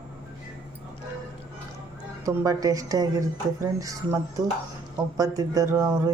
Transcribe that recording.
ತುಂಬ ಟೇಸ್ಟಿಯಾಗಿರುತ್ತೆ ಫ್ರೆಂಡ್ಸ್. ಮತ್ತು ಒಪ್ಪತ್ತಿದ್ದರು ಅವರು.